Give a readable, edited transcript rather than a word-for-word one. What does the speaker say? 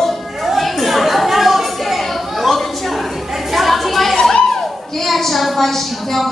Quem é Tiago Baixinho? Tem algum